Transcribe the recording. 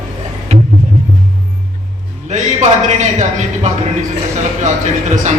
लई बहादरीने आहे त्यात. मी ती बहादरणीचं कशाला चरित्र सांग.